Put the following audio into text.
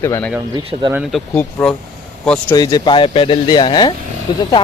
পারে না, কারণ রিক্সা চালানো তো খুব কষ্ট, এই যে পায়ে প্যাডেল দেয়া। হ্যাঁ, তো চাচা।